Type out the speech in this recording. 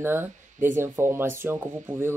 Des informations que vous pouvez.